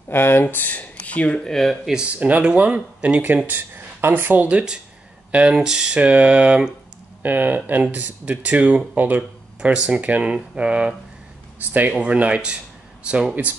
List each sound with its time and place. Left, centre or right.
0.1 s speech: left; by 1.5 s centre
1.5 s speech: centre
2.0 s speech: right
4.5 s speech: centre
5.9 s speech: right
7.2 s speech: right